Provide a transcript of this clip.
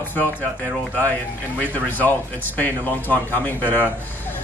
I felt out there all day, and with the result, it's been a long time coming, but.